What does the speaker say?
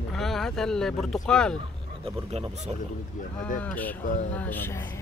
هذا البرتقال. هذا برقان أبو صرة. ما شاء الله.